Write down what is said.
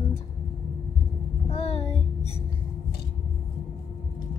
Bye.